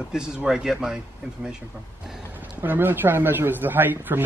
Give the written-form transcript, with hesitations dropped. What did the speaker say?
But this is where I get my information from. What I'm really trying to measure is the height from